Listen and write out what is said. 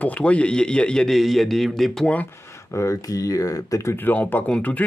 Pour toi, il y a des points qui, peut-être que tu ne te rends pas compte tout de suite.